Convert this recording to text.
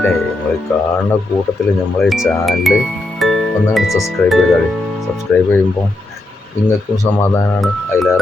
നിങ്ങൾ കാണുന്ന കൂട്ടത്തിൽ നമ്മളെ ചാനൽ ഒന്നങ്ങോട്ട് സബ്സ്ക്രൈബ് ചെയ്താൽ, സബ്സ്ക്രൈബ് ചെയ്യുമ്പോൾ നിങ്ങൾക്കും സമാധാനമാണ്, അതിലേറെ.